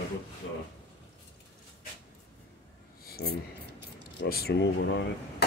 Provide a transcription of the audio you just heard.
Put some rust remover on it.